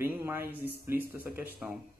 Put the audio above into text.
Bem mais explícito essa questão.